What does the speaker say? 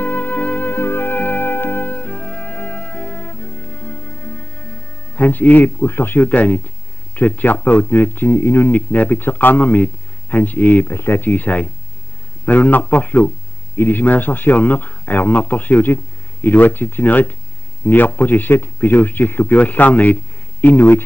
Hans Egedep ullorsiutaanit tusatsiarpagut nunatsinni inunnik naapitseqqaarnerminit Hans Egedep allaatigisai. Malunnarporlu ilisimasassarsiorneq, ajornartorsiutit, iluatsitsinerit, nioqqutissat pisuussutillu pivallaarnagit inuit.